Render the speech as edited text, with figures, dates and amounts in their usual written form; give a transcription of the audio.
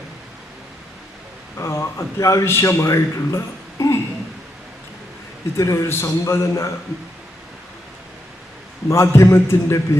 അത്യാവശ്യമായിട്ടുള്ള ഇത്തരം ഒരു സംവദന മാധ്യമത്തിന്റെ.